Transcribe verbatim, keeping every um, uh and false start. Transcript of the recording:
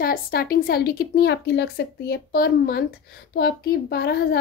Starting salary कितनी आपकी लग सकती है पर मंथ, तो आपकी बारह हज़ार।